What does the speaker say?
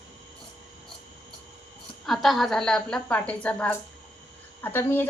आता हा झाला आपला पाटेचा भाग. आता मी.